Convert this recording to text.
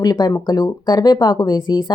ఉల్లిపాయ ముక్కలు, కరివేపాకు వేసి.